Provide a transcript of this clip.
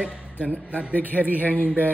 Then that big heavy hanging bag.